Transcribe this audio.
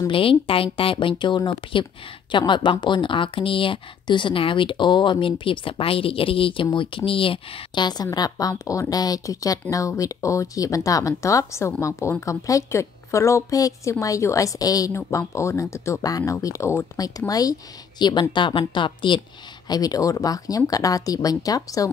លេងតែងតែបញ្ចូលនូវភាពចង់ឲ្យបងប្អូនទាំងអស់គ្នាទស្សនាវីដេអូឲ្យមានភាពសប្បាយរីករាយជាមួយគ្នា។ ចាសម្រាប់បងប្អូនដែលចូលចិត្តនៅវីដេអូជាបន្តបន្ទាប់ សូមបងប្អូនកុំភ្លេចចុច follow page សៀវម៉ៃ USA នោះបងប្អូននឹងទទួលបាននៅវីដេអូថ្មីៗជាបន្តបន្ទាប់ទៀត។ ហើយវីដេអូរបស់ខ្ញុំក៏ដល់ទីបញ្ចប់សូម។